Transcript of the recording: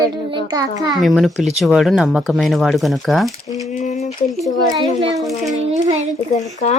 మిమ్మును పిలుచువాడు నమ్మకమైన వాడు గనుక. మిమ్మును పిలుచువాడు నమ్మకమైన గనుక.